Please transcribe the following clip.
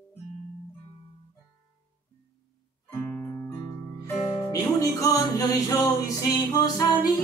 Mi unicornio y yo hicimos amigos.